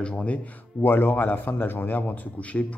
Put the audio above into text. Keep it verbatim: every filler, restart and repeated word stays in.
Journée ou alors à la fin de la journée avant de se coucher.